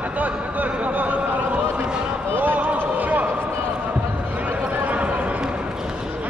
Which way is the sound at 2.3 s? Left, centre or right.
Right.